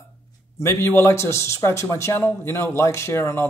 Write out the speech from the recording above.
Maybe you would like to subscribe to my channel, you know, like, share and all.